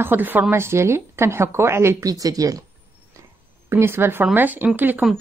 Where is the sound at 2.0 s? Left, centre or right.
Right.